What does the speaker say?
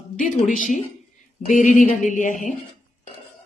अगदी थोडीशी बेरी निघालेली आहे.